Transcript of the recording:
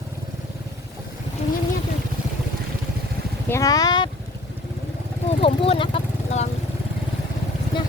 เงียบๆเลย เดี๋ยวครับ ปู่ผมพูดนะครับระวัง นะ